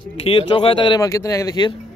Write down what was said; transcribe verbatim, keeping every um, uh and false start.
खीर चौका है तकरीबन कितने है खीर?